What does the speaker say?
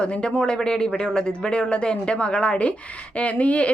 നിന്റെ മോൾ എവിടെയാണ് ഇവിടെയുള്ളത്? ഇവിടെയുള്ളത് എന്റെ മകളാടി. നീ